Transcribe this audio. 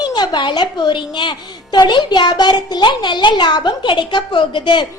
நீங்க வாழ போறீங்க. தொழில் வியாபாரத்துல நல்ல லாபம் கிடைக்க போகுது.